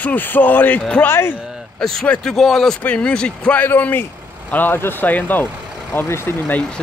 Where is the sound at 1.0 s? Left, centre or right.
Left.